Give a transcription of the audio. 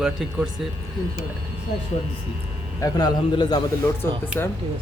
ঠিক করছি। এখন আলহামদুলিল্লাহ যে আমাদের লোড চলতেছে।